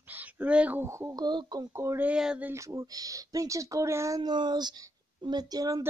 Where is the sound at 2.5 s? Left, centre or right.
Right.